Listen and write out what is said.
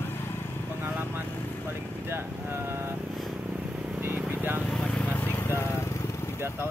Pengalaman paling tidak di bidang masing-masing udah 3 tahun.